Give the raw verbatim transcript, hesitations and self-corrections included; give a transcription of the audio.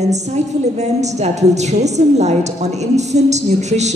Insightful event that will throw some light on infant nutrition.